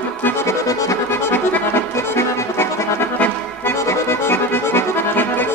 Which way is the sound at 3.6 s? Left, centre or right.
Left.